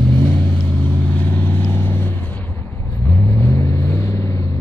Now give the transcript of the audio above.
(no speech)